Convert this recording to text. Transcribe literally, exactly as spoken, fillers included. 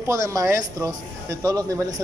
Grupo de maestros de todos los niveles.